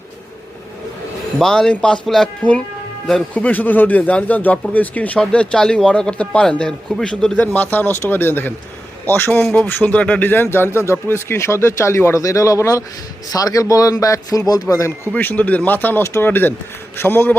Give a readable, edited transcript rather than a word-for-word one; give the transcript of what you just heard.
বাঙালি 5 ফুল 1 ফুল। দেখেন খুবই সুন্দর সুন্দর ডিজাইন, জানি চান ঝটপট করে স্ক্রিনশট দিয়ে চালিয়ে অর্ডার করতে পারেন। দেখেন খুবই সুন্দর ডিজাইন, মাথা নষ্ট করে ডিজাইন। দেখেন অসম্ভব সুন্দর একটা ডিজাইন, জানি চান ঝটপট স্ক্রিনশট দিয়ে চালিয়ে অর্ডার। এটা হলো আপনার সার্কেল বলেন বা এক ফুল বলতে পারেন। দেখেন খুবই সুন্দর ডিজাইন, মাথা নষ্ট করা ডিজাইন সমগ্র।